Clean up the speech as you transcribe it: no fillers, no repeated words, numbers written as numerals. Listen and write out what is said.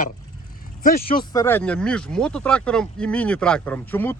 Це щось середнє між мототрактором і міні-трактором. Чому